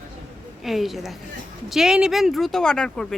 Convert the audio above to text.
এই যে দেখেন, যেই নেবেন দ্রুত অর্ডার করবেন।